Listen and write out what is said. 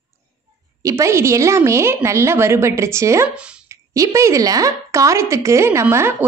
இப்போ இது எல்லாமே நல்லா வறுபட்டுருச்சு. இப்போ இதில் காரத்துக்கு நம்ம